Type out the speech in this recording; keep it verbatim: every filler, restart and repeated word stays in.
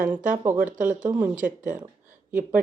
అంతా పొగడ్తలతో ముంచెత్తారు. ఇప్పటి.